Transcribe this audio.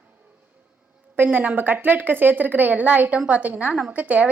இப்போ இந்த நம்ம கட்லெட்டுக்கு சேர்த்துருக்கிற எல்லா ஐட்டம் பார்த்திங்கன்னா நமக்கு தேவை.